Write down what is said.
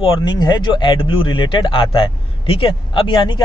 Warning है जो एडब्लू related आता है, ठीक है। अब यानी कि